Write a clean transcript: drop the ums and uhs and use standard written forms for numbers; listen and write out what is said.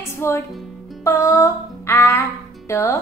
Next word, P A T.